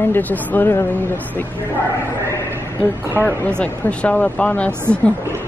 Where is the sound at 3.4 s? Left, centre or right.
Centre.